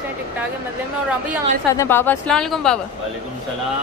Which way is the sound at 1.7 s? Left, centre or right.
Centre.